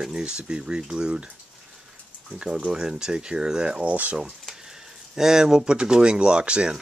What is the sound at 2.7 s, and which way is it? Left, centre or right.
Speech, centre.